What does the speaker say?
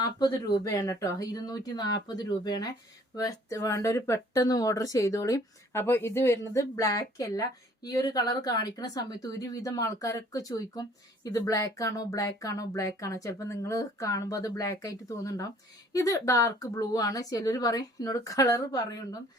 40 രൂപയാണ് കേട്ടോ. 240 രൂപയാണ്. വേണ്ടവർ പെട്ടെന്ന് ഓർഡർ ചെയ്തോളി. അപ്പോൾ ഇത് വരുന്നത് ബ്ലാക്ക് അല്ല. ഈ ഒരു കളർ കാണിക്കുന്ന സമയത്ത് ഒരുവിധം ആൾക്കാരൊക്കെ ചോദിക്കും, ഇത് ബ്ലാക്ക് ആണോ, ബ്ലാക്ക് ആണോ, ബ്ലാക്ക് ആണോ? ചിലപ്പോൾ നിങ്ങൾ കാണുമ്പോൾ അത് ബ്ലാക്ക് ആയിട്ട് തോന്നുന്നുണ്ടാവും. ഇത് ഡാർക്ക് ബ്ലൂ ആണ്. ചിലർ പറയും, എന്നോട് കളർ പറയുന്നുണ്ടോ.